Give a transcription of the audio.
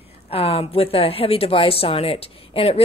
with a heavy device on it, and it